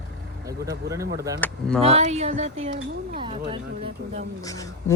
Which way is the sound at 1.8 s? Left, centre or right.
Centre.